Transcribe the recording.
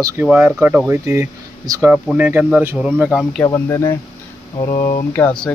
उसकी wire cut हो गई थी। इसका पुणे के अंदर शोरूम में काम किया बंदे ने और उनके हाथ से।